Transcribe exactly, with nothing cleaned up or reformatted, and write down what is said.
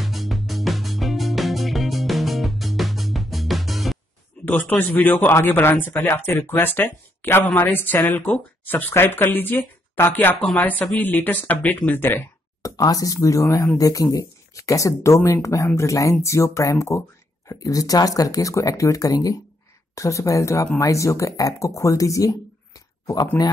दोस्तों, इस वीडियो को आगे बढ़ाने से पहले आपसे रिक्वेस्ट है कि आप हमारे इस चैनल को सब्सक्राइब कर लीजिए ताकि आपको हमारे सभी लेटेस्ट अपडेट मिलते रहे। तो आज इस वीडियो में हम देखेंगे कि कैसे दो मिनट में हम रिलायंस जियो प्राइम को रिचार्ज करके इसको एक्टिवेट करेंगे। तो सबसे पहले तो आप माई जियो के ऐप को खोल दीजिए, वो अपने।